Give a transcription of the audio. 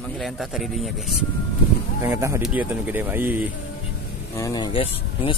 Manggil entah tadi dinya guys. Sangat tahu di dia tuh gede mah. Ih. Ini guys, ini.